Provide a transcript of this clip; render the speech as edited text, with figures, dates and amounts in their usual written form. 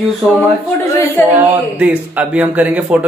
You so much for this. अभी हम करेंगे फोटो।